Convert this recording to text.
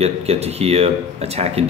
Get to here, attack in.